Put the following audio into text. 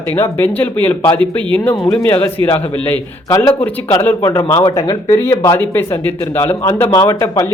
பார்த்தீங்கன்னா பெஞ்சல் புயல் பாதிப்பு இன்னும் முழுமையாக சீராகவில்லை. கள்ளக்குறிச்சி, கடலூர் போன்ற மாவட்டங்கள் பெரிய பாதிப்பை சந்தித்திருந்தாலும் அந்த மாவட்ட பள்ளி